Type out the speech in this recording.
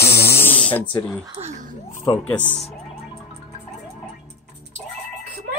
Intensity. Focus.